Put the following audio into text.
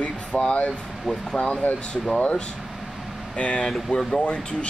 Week 5 with Crowned Head Cigars, and we're going to